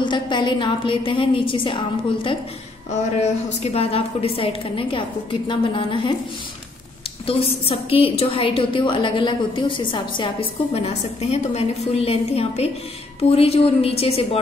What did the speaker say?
तक पहले नाप लेते हैं, नीचे से आर्म होल तक, और उसके बाद आपको डिसाइड करना है कि आपको कितना बनाना है। तो सबकी जो हाइट होती है वो अलग अलग होती है, उस हिसाब से आप इसको बना सकते हैं। तो मैंने फुल लेंथ यहाँ पे पूरी जो नीचे से।